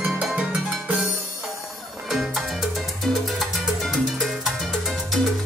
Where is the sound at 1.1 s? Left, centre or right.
Left.